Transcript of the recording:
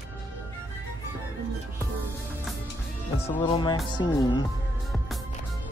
It's a little Maxine.